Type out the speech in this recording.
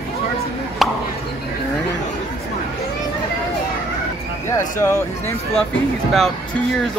Yeah, so his name's Fluffy. He's about 2 years